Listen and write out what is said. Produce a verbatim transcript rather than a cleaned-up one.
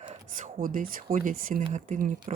Сходить, сходять всі негативні.